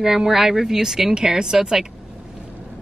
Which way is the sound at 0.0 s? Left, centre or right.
Centre.